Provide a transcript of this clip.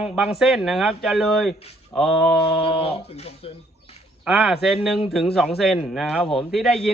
บางเส้นนะครับ จะเลย ถึง2 เซน เซนหนึ่งถึง2 เซนนะครับผมที่ได้ยิน